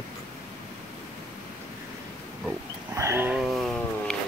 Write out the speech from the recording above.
Oh.